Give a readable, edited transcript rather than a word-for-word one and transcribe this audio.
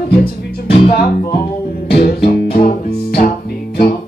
Get to reach me by phone, 'cause I promise I'll be gone.